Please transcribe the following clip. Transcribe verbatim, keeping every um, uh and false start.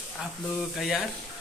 आप लोगों का यार।